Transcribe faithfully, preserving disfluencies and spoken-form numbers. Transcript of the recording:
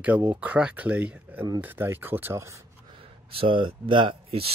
Go all crackly and they cut off. So that is